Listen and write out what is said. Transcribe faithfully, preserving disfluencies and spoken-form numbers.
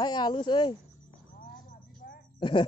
Hai, halus euy.